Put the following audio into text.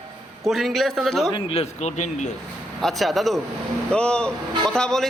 কঠিন গ্লেজ না দাদু? কঠিন গ্লেজ, কঠিন গ্লেজ। আচ্ছা দাদু, তো কথা বলি।